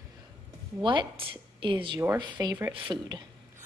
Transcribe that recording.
What is your favorite food?